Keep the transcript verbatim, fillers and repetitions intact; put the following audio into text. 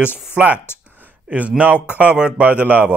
Is flat, is now covered by the lava.